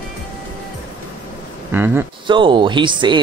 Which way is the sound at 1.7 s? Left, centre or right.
Centre.